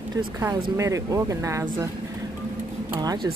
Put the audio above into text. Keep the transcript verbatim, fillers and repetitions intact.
This cosmetic organizer. Oh, I just